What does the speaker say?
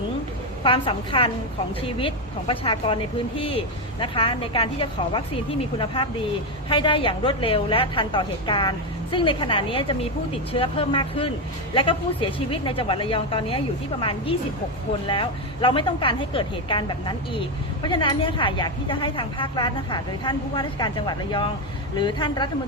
ความสำคัญของชีวิตของประชากรในพื้นที่นะคะ ในการที่จะขอวัคซีนที่มีคุณภาพดี ให้ได้อย่างรวดเร็วและทันต่อเหตุการณ์ ซึ่งในขณะนี้จะมีผู้ติดเชื้อเพิ่มมากขึ้น และก็ผู้เสียชีวิตในจังหวัดระยองตอนนี้อยู่ที่ประมาณ 26 คนแล้ว เราไม่ต้องการให้เกิดเหตุการณ์แบบนั้นอีก เพราะฉะนั้นเนี่ยค่ะอยากที่จะให้ทางภาครัฐนะคะโดยท่านผู้ว่าราชการจังหวัดระยอง หรือท่านรัฐมน